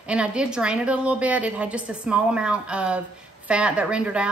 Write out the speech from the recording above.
And I did drain it a little bit. It had just a small amount of fat that rendered out.